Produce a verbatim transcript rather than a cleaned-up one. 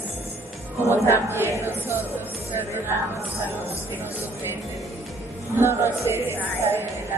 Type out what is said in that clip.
Como también nosotros perdonamos a los que nos ofenden. No nos dejes caer en la